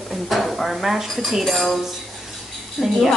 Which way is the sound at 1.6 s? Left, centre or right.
Centre.